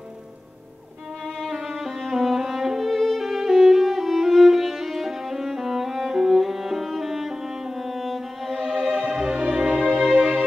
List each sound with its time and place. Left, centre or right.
1.5 s music: centre
2.9 s violin: centre
9.6 s music: centre